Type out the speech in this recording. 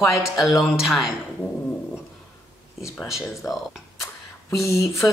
Quite a long time. Ooh, these brushes though. We first